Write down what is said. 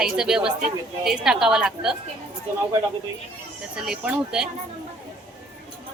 खायचं व्यवस्थित तेच टाकावं लागतं. त्याचं लेपन होतंय.